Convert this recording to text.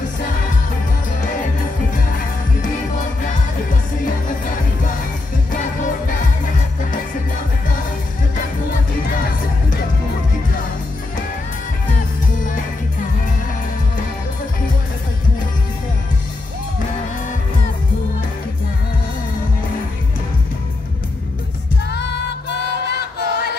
Sa pagbabae na kita, iniwan na, iba sa'yo kakaiba. Nagbago na lahat-lahat, salamat na. Natagpuan kita, natagpuan kita. Natagpuan kita. Natagpuan, natagpuan kita. Natagpuan kita. Gusto ko ako.